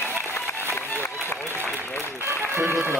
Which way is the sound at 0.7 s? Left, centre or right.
Left.